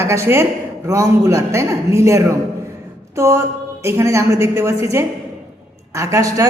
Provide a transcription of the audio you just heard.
আকাশের রঙগুলার, তাই না? নীলের রং। তো এখানে আমরা দেখতে পাচ্ছি যে আকাশটা।